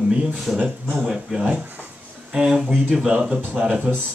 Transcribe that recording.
Me and Philip, my web guy, and we developed the Platipus.